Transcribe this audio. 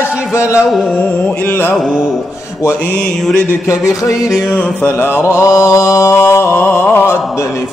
كاشف له إلا هو، وإن يردك بخير فلا راد.